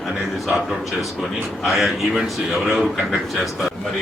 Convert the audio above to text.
అనేది సార్ట్అవుట్ చేసుకొని ఆయా ఈవెంట్స్ ఎవరెవరు కండక్ట్ చేస్తారు. మరి.